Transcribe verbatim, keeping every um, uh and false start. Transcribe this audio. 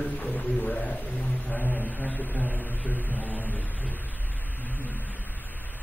That we were at at one time, and consequently the church no longer exists.